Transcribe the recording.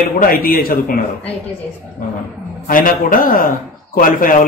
కూడా ఐటీఐ చదువుకున్నారు. IT చేశాను. అయినా కూడా క్వాలిఫై.